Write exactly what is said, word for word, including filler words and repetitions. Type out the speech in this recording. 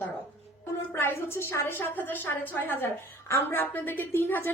গুলোর প্রাইস হচ্ছে সাড়ে সাত হাজার, সাড়ে ছয় হাজার। আমরা আপনাদেরকে তিন হাজার।